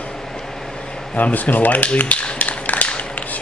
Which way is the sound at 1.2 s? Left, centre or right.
Left.